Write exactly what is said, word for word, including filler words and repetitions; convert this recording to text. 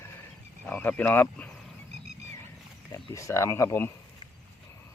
เอาครับพี่น้องครับ แต้มที่สามครับผม